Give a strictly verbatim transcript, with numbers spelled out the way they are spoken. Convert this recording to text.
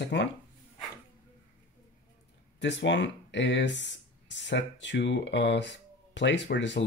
Second one. This one is set to a place where there's a